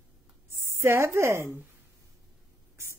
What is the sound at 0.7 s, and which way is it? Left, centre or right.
Speech, right.